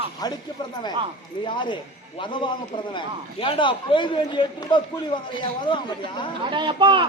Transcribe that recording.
அடிக்க பிறந்தவன். நீ யாரு? உதவாங்க பிறந்தவன். ஏன்டா போய் வேண்டிய 8 ரூபாய் கூலி வாங்குறியா? உதவாங்க மாட்டியா? அட எப்பா.